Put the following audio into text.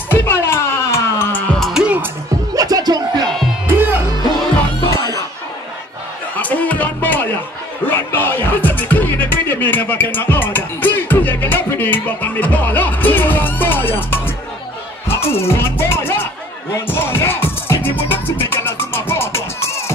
Timbaland. What a jump here. Who run boy? A who run boy? Run boy. Me say me clean every day, me never can order. Me get up pretty but me baller. Who run boy? A who run boy? Run boy. Anybody to me girl to my papa.